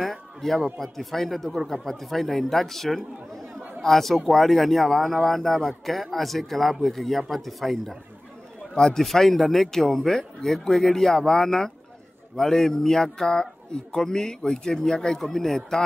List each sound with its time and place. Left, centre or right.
0.0 s speech: centre
8.7 s a man's voice: centre